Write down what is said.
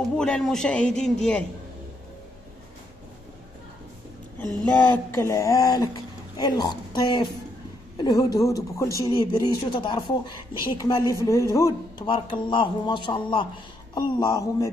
قبول المشاهدين ديالي. اللاك العالك الخطيف الهدهد بكل شيء ليه بريشو. تتعرفوا الحكمة اللي في الهدهد، تبارك الله وما شاء الله، اللهم.